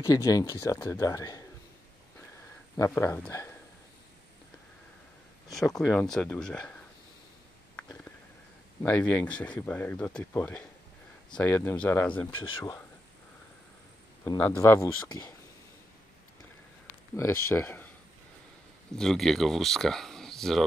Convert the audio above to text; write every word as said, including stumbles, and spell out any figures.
Wielkie dzięki za te dary. Naprawdę. Szokujące duże. Największe chyba jak do tej pory. Za jednym zarazem przyszło. Na dwa wózki. No jeszcze z drugiego wózka zrobię.